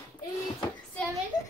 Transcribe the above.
8, 7,